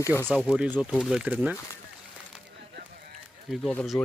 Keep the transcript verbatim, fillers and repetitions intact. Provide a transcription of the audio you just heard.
ಹೊಸ ಹೋರಿ ಜೊತೆ ಹೊಡ್ದೈತ್ರಿ ಇದನ್ನ. ಇದು ಅದ್ರ ಜೋಡಿ.